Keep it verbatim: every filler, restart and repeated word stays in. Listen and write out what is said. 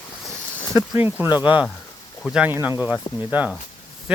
스프링쿨러가 고장이 난 것 같습니다.